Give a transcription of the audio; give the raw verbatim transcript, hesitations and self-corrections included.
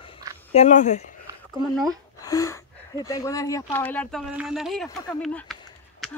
Ya no sé. ¿Cómo no? Si tengo energías para bailar, tengo que tener energías para caminar.